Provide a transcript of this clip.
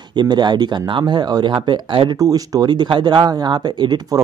ये मेरे आईडी का नाम है। और यहाँ पे add to story दिखाई दे रहा है, यहाँ पे एडिट।